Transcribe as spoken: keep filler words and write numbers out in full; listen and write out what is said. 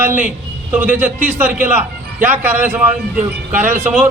नाही तर उद्याच्या तीस तारखेला या कार्यालयासमोर कार्यालयासमोर.